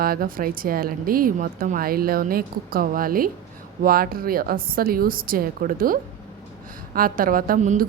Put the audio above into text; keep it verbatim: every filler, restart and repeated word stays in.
బాగా ఫ్రై చేయాలండి. మొత్తం ఆయిల్లోనే కుక్ అవ్వాలి. వాటర్ అస్సలు యూస్ చేయకూడదు. ఆ తర్వాత ముందు.